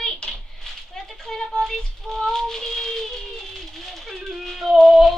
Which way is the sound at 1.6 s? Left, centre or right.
Centre.